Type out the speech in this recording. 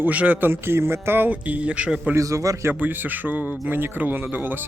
Уже тонкий метал, і якщо я полізу вверх, я боюся, що мені крило не довелося.